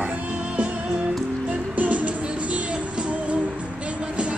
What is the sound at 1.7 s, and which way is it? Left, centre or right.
Music, right.